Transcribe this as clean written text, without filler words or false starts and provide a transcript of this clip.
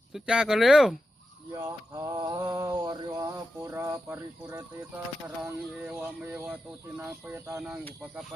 สุจ้าก่อนเร็ว ยะถาวาริวะหาปูรา ปะริปูเรนติสาคะรัง เอวะเมวะ อิโต ทินนัง เปตานัง อุปะกัปปะ